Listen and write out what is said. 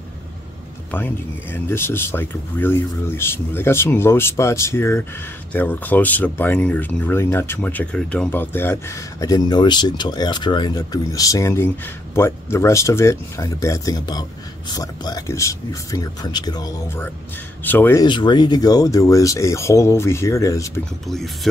The binding, and this is like really, really smooth. I got some low spots here that were close to the binding. There's really not too much I could have done about that. I didn't notice it until after I ended up doing the sanding, but the rest of it, and the bad thing about flat black is your fingerprints get all over it. So it is ready to go. There was a hole over here that has been completely filled.